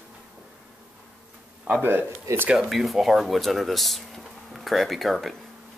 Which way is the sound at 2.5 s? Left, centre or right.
Centre.